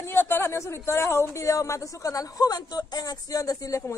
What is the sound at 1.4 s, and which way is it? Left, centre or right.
A woman's voice, left.